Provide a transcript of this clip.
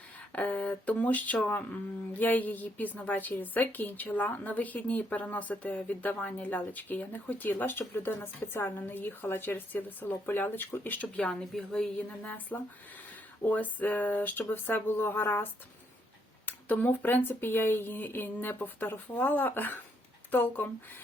Тому що я її пізно ввечері закінчила. На вихідні переносити віддавання лялечки я не хотіла, щоб людина спеціально не їхала через ціле село по лялечку і щоб я не бігла, її не несла. Ось, щоб все було гаразд. Тому, в принципі, я її і не пофотографувала толком.